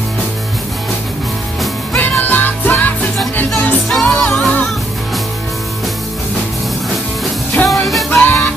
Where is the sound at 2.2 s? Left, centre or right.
Left.